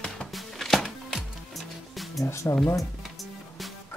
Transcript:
Ja, snel mooi.